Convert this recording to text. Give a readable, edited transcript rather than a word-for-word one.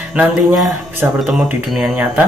Nantinya bisa bertemu di dunia nyata.